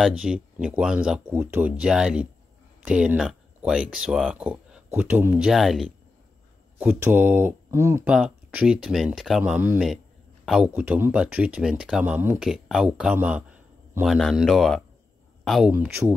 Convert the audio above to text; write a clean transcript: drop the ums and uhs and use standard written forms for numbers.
Ni kuanza kutojali tena kwa ex wako, kutomjali, kutompa treatment kama mme au kutompa treatment kama mke au kama mwanandoa au mchumba.